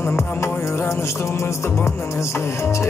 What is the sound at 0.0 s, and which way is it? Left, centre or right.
Music, left.